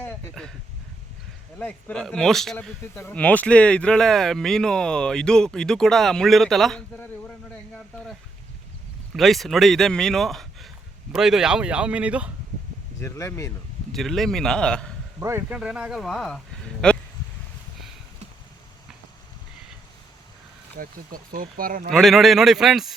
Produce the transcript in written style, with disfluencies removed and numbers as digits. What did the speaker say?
ಎಲ್ಲ experience. Mostly ಇದ್ರಲ್ಲೇ ಮೀನು ಇದು ಕೂಡ ಮುಳ್ಳಿರುತ್ತಲ್ಲ. ಇವರೇ ನೋಡಿ ಹೆಂಗ ಆಡ್ತಾವ್ರೆ. ಗೈಸ್, ನೋಡಿ, ಇದೇ ಮೀನು. ಬ್ರೋ, ಇದು ಯಾವ ಯಾವ ಮೀನು ಇದು? ಜಿರ್ಲೆ ಮೀನು. ಜಿರ್ಲೆ ಮೀನಾ? ಬ್ರೋ, ಇಟ್ಕೊಂಡ್ರೆ ಏನಾಗಲ್ವಾ? ಸೂಪರ್. ನೋಡಿ ನೋಡಿ ನೋಡಿ ಫ್ರೆಂಡ್ಸ್.